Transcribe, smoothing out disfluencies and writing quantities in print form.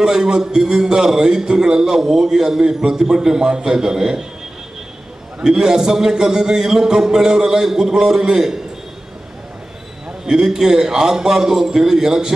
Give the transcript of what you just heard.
150 ದಿನದಿಂದ ರೈತರುಗಳೆಲ್ಲ ಹೋಗಿ ಅಲ್ಲಿ ಪ್ರತಿಭಟನೆ ಮಾಡ್ತಾ ಇದ್ದಾರೆ. ಇಲ್ಲಿ ಅಸೆಂಬ್ಲಿ ಕರೆದಿದ್ರೆ ಇಲ್ಲೂ ಕಬ್ಬು ಬೆಳೆಯವರೆಲ್ಲ ಇಲ್ಲಿ ಕೂತ್ಕೊಳ್ಳೋರು ಇಲ್ಲಿ. ಇದಕ್ಕೆ ಆಗ್ಬಾರ್ದು ಅಂತೇಳಿ ಎಲೆಕ್ಷನ್.